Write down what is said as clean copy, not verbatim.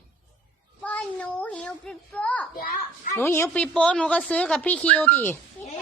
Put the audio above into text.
ป้อนหนูหิวปิโป้ หนูหิวปีโป้หนูก็ซื้อกับพี่คิวดิ